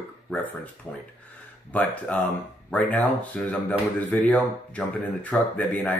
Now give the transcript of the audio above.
Reference point. But right now, as soon as I'm done with this video, jumping in the truck, Debbie and I